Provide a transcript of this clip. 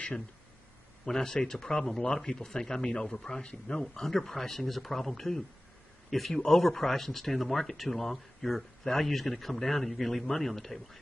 When I say it's a problem, a lot of people think I mean overpricing. No, underpricing is a problem too. If you overprice and stay in the market too long, your value is going to come down and you're going to leave money on the table.